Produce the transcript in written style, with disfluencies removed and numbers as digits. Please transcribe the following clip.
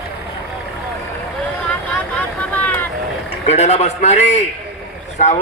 गडाला बसणारे.